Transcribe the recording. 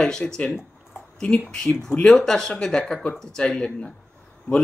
এসেছেন, তিনি ভুলেও তার সঙ্গে দেখা করতে চাইলেন না।